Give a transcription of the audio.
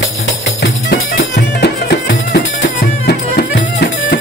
(no speech)